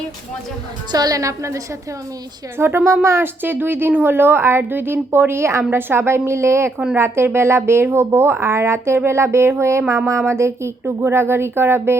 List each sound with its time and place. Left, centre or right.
0.9 s a woman's voice: right
2.6 s a woman's voice: right